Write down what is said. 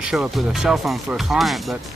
Show up with a cell phone for a client, but